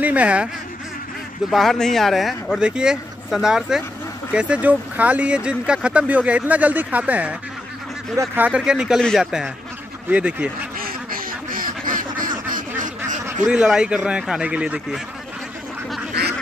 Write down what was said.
में है जो बाहर नहीं आ रहे हैं। और देखिए शानदार से कैसे जो खा लिए, जिनका ख़त्म भी हो गया, इतना जल्दी खाते हैं, पूरा खा करके निकल भी जाते हैं। ये देखिए पूरी लड़ाई कर रहे हैं खाने के लिए। देखिए।